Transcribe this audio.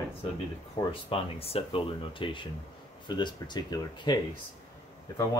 So that'd be the corresponding SetBuilder notation for this particular case. If I